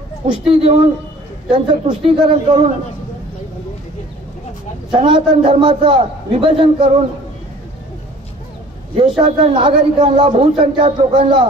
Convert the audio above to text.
पुष्टी देऊन त्यांचं तुष्टीकरण करून सनातन धर्माचं विभाजन करून देशाच्या नागरिकांना, बहुसंख्याक लोकांना.